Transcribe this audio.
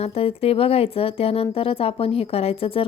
तर ते बघायचं, त्यानंतरच आपण हे करायचं. जर